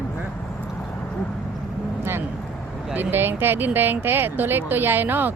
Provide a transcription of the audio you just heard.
นั่น ดิ้นแรงแท้ ดิ้นแรงแท้ ตัวเล็กตัวใหญ่เนาะ.